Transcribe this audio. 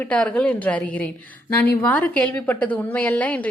விட்டார்கள் என்று அறிகிறேன். நான் இவ்வாறு கேள்விப்பட்டது உண்மையல்ல என்று.